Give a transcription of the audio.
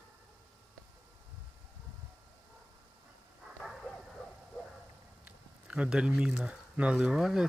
Адальміна наливає.